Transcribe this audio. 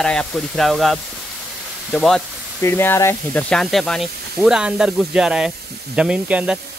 रहा है, आपको दिख रहा होगा अब, जो बहुत स्पीड में आ रहा है। इधर शांत है पानी, पूरा अंदर घुस जा रहा है ज़मीन के अंदर।